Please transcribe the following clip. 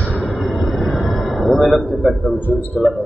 હું એ લખતે 24 કલાક.